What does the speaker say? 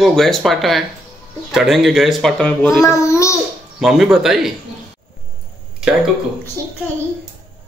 वो गैस पाटा है, चढ़ेंगे गैस पाटा में बोल रही। मम्मी बताई क्या है कोको?